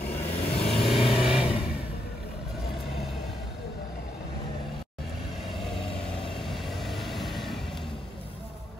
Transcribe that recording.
(no speech)